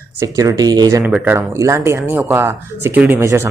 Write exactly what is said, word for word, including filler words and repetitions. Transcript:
Security ఏజెంట్ని పెట్టడము, ఇలాంటివన్నీ ఒక సెక్యూరిటీ మెజర్స్.